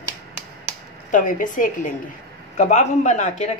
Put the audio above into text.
तवे पे सेक लेंगे। कबाब हम बना के रख।